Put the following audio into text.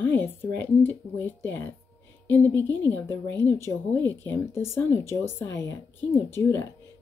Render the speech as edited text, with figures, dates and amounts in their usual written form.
Threatened with death. In the beginning of the reign of Jehoiakim, the son of Josiah, king of Judah,